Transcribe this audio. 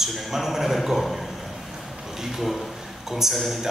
Ma non me ne vergogno io, lo dico con serenità.